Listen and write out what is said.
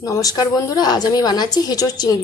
নমস্কার বন্ধুরা, আজ আমি বানাচ্ছি এঁচোড় চিংড়ি।